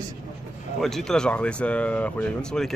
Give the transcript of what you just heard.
Wa ǧi trajaɛeɣ dayes a xuya Yunes, walakin.